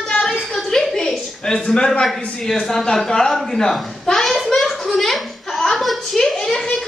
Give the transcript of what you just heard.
Անտառից կտրի բեր։ Էս ձմեռվա կիսի ես անտառ կարամ գնամ։ Բա ես մեղք ունեմ, ամոթ չի, երեխեք։